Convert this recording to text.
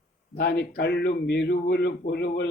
దాని కళ్ళు మెరువులు పురువుల.